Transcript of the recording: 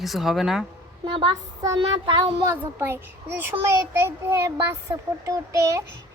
কিছু হবে না? না, বাচ্চা না, তাও মজা পায়। যে সময় এটাতে বাচ্চা ফুটে উঠে।